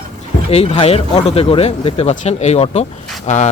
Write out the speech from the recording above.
এই ভাইয়ের অটোতে করে দেখতে পাচ্ছেন এই অটো।